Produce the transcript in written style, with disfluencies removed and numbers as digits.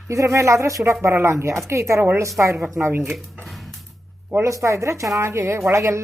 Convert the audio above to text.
ಇದ್ರ ಮೇಲಾದರೆ ಸುಡೋಕ್ಕೆ ಬರಲ್ಲ ಹಂಗೆ. ಅದಕ್ಕೆ ಈ ಥರ ಒಳ್ಳಿಸ್ತಾ ಇರ್ಬೇಕು ನಾವು. ಹಿಂಗೆ ಒಳ್ಳಿಸ್ತಾ ಇದ್ದರೆ ಚೆನ್ನಾಗಿ ಒಳಗೆಲ್ಲ.